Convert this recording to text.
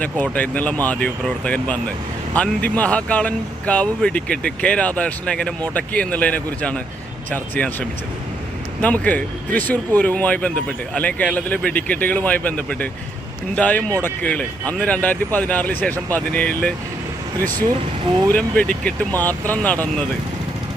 കോട്ടയത്ത് നിന്നുള്ള മാധ്യമപ്രവർത്തകൻ വന്ന് അന്തിമഹാകാളൻ കാവ് വെടിക്കെട്ട് കെ രാധാകൃഷ്ണൻ എങ്ങനെ മുടക്കി എന്നുള്ളതിനെക്കുറിച്ചാണ് ചർച്ച ചെയ്യാൻ ശ്രമിച്ചത്. നമുക്ക് തൃശ്ശൂർ പൂരവുമായി ബന്ധപ്പെട്ട് അല്ലെങ്കിൽ കേരളത്തിലെ വെടിക്കെട്ടുകളുമായി ബന്ധപ്പെട്ട് ഉണ്ടായ മുടക്കുകൾ അന്ന് 2016 ശേഷം 17 തൃശ്ശൂർ പൂരം വെടിക്കെട്ട് മാത്രം നടന്നത്.